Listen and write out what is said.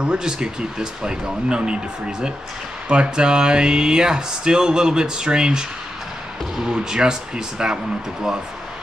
We're just going to keep this play going. No need to freeze it. But yeah, still a little bit strange. Ooh, just piece of that one with the glove.